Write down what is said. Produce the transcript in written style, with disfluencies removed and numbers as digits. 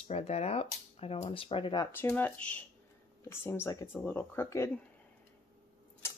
Spread that out. I don't want to spread it out too much. This seems like it's a little crooked.